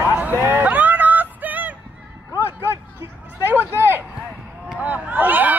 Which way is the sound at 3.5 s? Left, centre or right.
Right.